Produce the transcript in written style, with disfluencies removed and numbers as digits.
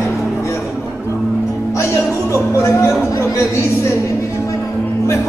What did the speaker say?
Infierno. Hay algunos, por ejemplo, que dicen, mejor.